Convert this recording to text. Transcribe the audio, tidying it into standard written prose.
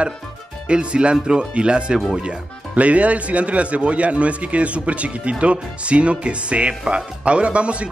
El cilantro y la cebolla. La idea del cilantro y la cebolla no es que quede súper chiquitito, sino que sepa. Ahora vamos a